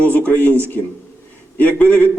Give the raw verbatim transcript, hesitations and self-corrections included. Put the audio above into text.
З українським. І якби не відбулося